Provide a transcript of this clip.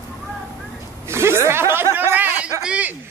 He said, I do that, you.